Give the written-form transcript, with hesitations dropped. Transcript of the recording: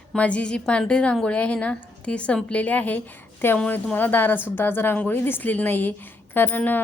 माझी जी पांढरी रांगोळी आहे ना ती संपलेली आहे, त्यामुळे तुम्हाला दारातसुद्धा आज रांगोळी दिसलेली नाही आहे, कारण.